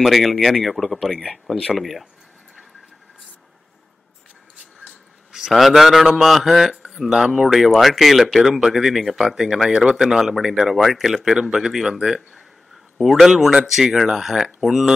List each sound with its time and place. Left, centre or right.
0.0 s a man's voice: centre
5.3 s a man's voice: centre